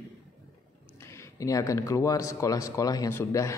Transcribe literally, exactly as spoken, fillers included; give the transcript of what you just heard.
Ini akan keluar sekolah-sekolah yang sudah.